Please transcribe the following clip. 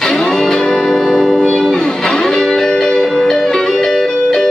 (no speech)